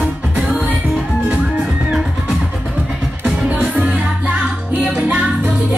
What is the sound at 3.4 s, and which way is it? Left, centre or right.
Music, right.